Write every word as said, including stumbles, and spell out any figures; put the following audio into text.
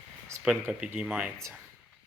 Спинка підіймається.